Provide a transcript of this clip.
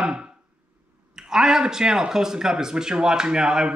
I have a channel, Coast and Compass, which you're watching now. I